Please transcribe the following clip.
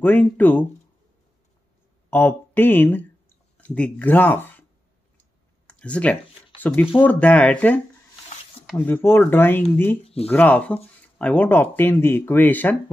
Going to obtain the graph. Is it clear? So before that, before drawing the graph, I want to obtain the equation.